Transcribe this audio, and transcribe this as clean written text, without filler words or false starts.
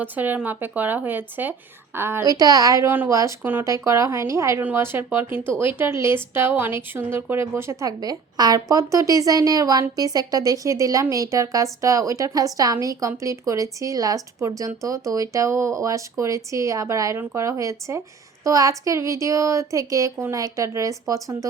বছরের মাপে করা হয়েছে। আর ওইটা আয়রন ওয়াশ কোনোটাই করা হয়নি। আয়রন ওয়াশের পর কিন্তু ওইটার লেসটাও অনেক সুন্দর করে বসে থাকবে। আর পদ্ম ডিজাইনের ওয়ান পিস একটা দেখিয়ে দিলাম, ওইটার কাজটা আমি কমপ্লিট করেছি লাস্ট পর্যন্ত। তো ওইটাও ওয়াশ করেছি, আবার আয়রন করা হয়েছে। তো আজকের ভিডিও থেকে কোনো একটা ড্রেস পছন্দ।